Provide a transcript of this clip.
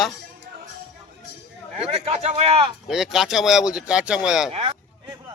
কাঁচা মায়া। এই যে কাঁচা মায়া বলছে, কাঁচা মায়া।